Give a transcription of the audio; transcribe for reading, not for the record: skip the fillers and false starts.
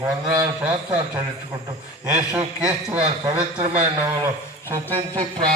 వందనాలు స్తోత్రాలు చెల్లించుకుంటూ యేసు క్రీస్తు వారి పవిత్రమైన నామములో స్తుతించి.